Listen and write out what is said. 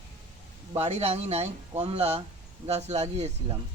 বাড়ির আঙিনায় কমলা গাছ লাগিয়েছিলাম।